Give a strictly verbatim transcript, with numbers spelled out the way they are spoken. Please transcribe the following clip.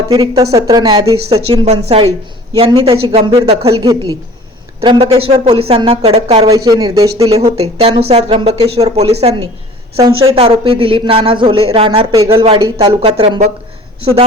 अतिरिक्त सत्र न्यायाधीश सचिन भन्साळी यांनी त्याची गंभीर दखल घेतली. त्र्यंबकेश्वर पोलिसांना कडक कारवाईचे निर्देश दिले होते. त्यानुसार त्र्यंबकेश्वर पोलिसांनी संशयित आरोपी दिलीप नाना झोले, राहणार पेगलवाडी, तालुका त्र्यंबक, सुदाम.